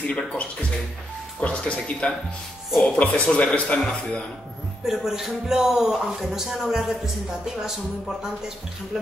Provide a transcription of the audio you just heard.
Ver cosas que se quitan o procesos de resta en una ciudad, ¿no? Pero, por ejemplo, aunque no sean obras representativas, son muy importantes. Por ejemplo,